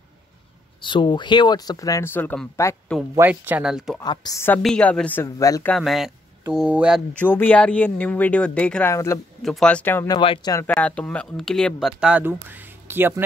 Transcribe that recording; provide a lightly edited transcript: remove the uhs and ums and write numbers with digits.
So hey what's up friends, welcome back to white channel. तो आप सभी का फिर से welcome है। तो यार जो भी यार ये न्यू वीडियो देख रहा है, मतलब जो फर्स्ट टाइम अपने वाइट चैनल पे आया, तो मैं उनके लिए बता दूं कि अपने